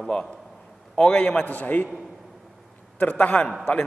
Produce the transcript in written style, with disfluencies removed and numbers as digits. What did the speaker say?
Orang yang mati syahid tertahan, tak boleh.